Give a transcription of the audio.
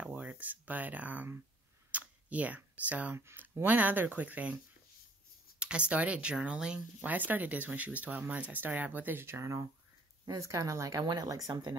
Works. But yeah, so one other quick thing. I started journaling. Well, I started this when she was 12 months. I started out with this journal. It was kind of like, I wanted like something.